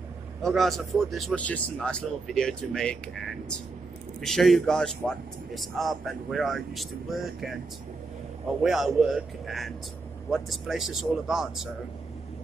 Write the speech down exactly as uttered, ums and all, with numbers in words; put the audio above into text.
Well guys, I thought this was just a nice little video to make and to show you guys what is up and where I used to work and or where I work and what this place is all about. So.